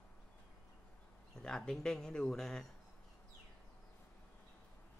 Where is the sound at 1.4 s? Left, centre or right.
Centre.